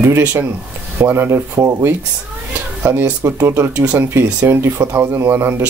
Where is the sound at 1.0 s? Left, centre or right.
Right.